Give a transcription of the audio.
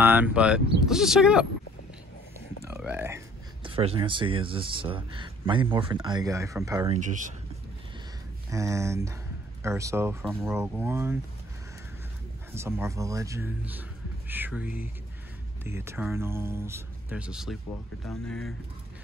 But let's just check it out. All right. The first thing I see is this Mighty Morphin Eye Guy from Power Rangers. And Erso from Rogue One. And some Marvel Legends. Shriek. The Eternals. There's a Sleepwalker down there.